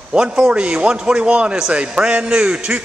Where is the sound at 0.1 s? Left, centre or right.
Centre.